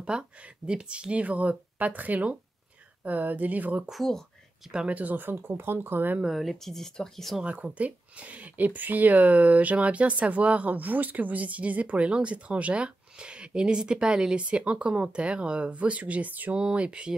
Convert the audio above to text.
Des petits livres pas très longs, des livres courts qui permettent aux enfants de comprendre quand même les petites histoires qui sont racontées. Et puis, j'aimerais bien savoir, vous, ce que vous utilisez pour les langues étrangères. Et n'hésitez pas à les laisser en commentaire, vos suggestions et puis